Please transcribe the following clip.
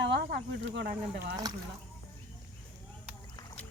சாப்பிட்டுட்டு இருக்கோம் நாங்கள் இந்த வாரம் ஃபுல்லாக.